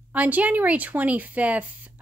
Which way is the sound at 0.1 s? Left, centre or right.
Right.